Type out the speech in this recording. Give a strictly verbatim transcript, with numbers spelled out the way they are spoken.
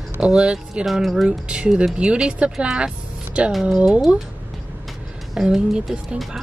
Let's get on route to the beauty supply store and then we can get this thing popped.